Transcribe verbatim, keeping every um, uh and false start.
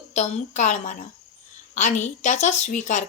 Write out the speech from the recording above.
उत्तम काळ माना आणि त्याचा स्वीकार.